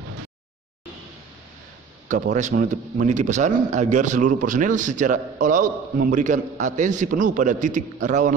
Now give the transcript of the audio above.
Kapolres menitip pesan agar seluruh personel secara all out memberikan atensi penuh pada titik rawan.